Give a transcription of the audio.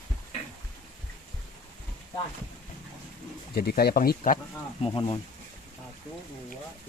Jadi kayak pengikat. Mohon, mohon. 1, 2.